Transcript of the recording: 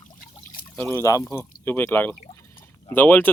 अरे दाब हो, तो एक लागला जवळच्या.